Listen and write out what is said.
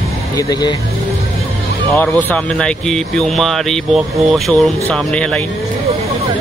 ये देखें, और वो सामने नाइकी, प्यूमा, रीबॉक, वो शोरूम सामने है लाइन।